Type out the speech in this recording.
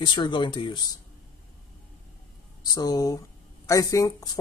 is you're going to use. So I think